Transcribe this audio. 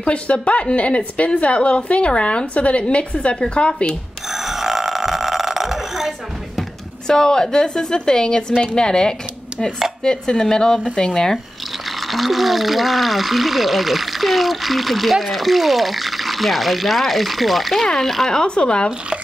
Push the button and it spins that little thing around so that it mixes up your coffee. I'm going to try something. So this is the thing, it's magnetic, and it sits in the middle of the thing there. Oh, wow. So you could do it like a soup, you could do it. That's cool. Yeah, that is cool. And I also love